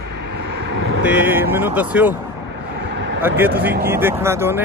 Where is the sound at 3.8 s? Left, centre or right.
Centre.